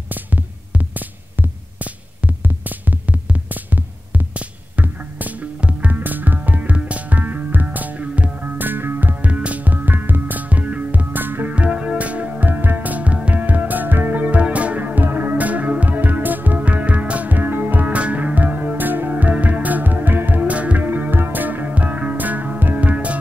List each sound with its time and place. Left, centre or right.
0.1 s music: right
9.2 s music: right
11.5 s music: centre